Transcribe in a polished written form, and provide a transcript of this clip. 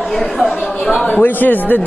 Which is the